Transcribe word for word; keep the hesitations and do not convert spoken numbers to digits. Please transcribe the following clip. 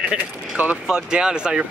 Calm the fuck down, it's not your